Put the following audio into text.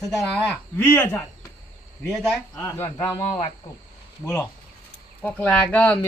હજાર આયા. 20,000. 20,000. હા. દોંધામાં વાત કહું. બોલો. કોક લાગે.